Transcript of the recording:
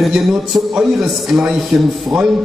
Ihr nur zu euresgleichen Freund.